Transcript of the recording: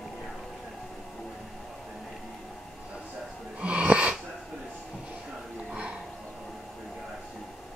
Here, or potentially Gordon, then maybe Cespedes. Cespedes is kind of the enigma of the three guys who.